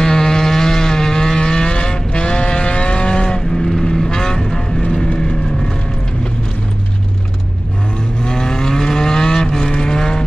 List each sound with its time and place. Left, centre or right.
0.0 s vehicle: centre
8.2 s vehicle: left